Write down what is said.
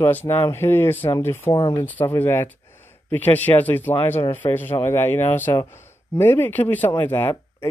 Now I'm hideous and I'm deformed and stuff like that because she has these lines on her face or something like that, you know? So maybe it could be something like that.